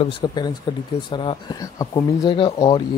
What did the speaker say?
इसका पेरेंट्स का डिटेल्स सारा आपको मिल जाएगा। और ये।